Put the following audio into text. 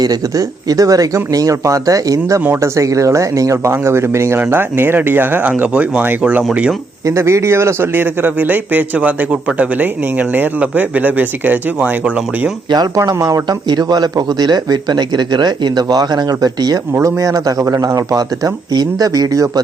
இருக்குது. இதுவரைக்கும் நீங்கள் பார்த்த இந்த மோட்டார் சைக்கிள்களை நீங்கள் வாங்க விரும்பினீங்கன்னா நேரடியாக அங்கே போய் வாங்கிக்கொள்ள முடியும். இந்த வீடியோவில் சொல்லியிருக்கிற விலை பேச்சுவார்த்தைக்கு உட்பட்ட விலை. நீங்கள் நேரில் போய் விலை பேசி கழிச்சு வாங்கிக்கொள்ள முடியும். யாழ்ப்பாணம் மாவட்டம் இருபாலை பகுதியில் விற்பனைக்கு இருக்கிற இந்த வாகனங்கள் பற்றிய முழுமையான தகவலை நாங்கள் பார்த்துட்டோம். இந்த வீடியோ.